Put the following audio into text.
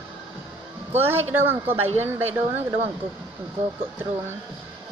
អង្គឲ្យកដោអង្គបាយ័នបេះដូងហ្នឹងកដោអង្គគក់ទ្រូង។